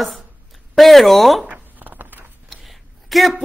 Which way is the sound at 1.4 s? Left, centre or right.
Right.